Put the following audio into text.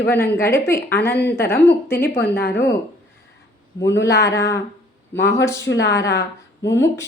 జీవనం గడిపి అనంతరం ముక్తిని పొందారు. మునులారా, మహర్షులారా, ముముక్ష.